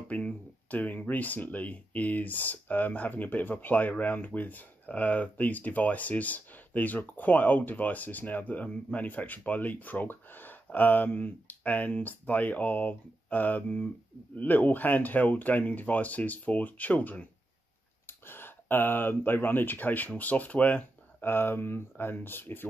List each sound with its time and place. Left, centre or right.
0.1 s speech: left
18.0 s speech: left